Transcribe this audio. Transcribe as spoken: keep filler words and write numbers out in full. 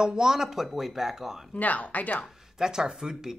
Don't want to put weight back on. No, I don't. That's our food people.